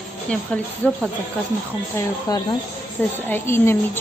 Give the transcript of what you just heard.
Инам хеле чизо под заказ мехоҳам тайёр кардан. То есть инамиҷа.